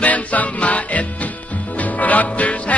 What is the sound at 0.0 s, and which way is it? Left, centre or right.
Music, left.